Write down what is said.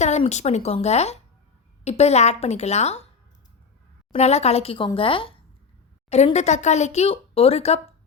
நல்லா மிக்ஸ் பண்ணிக்கோங்க. இப்போ இதில் ஆட் பண்ணிக்கலாம். இப்போ நல்லா கலக்கிக்கோங்க. 2 தக்காளிக்கு 1 கப்.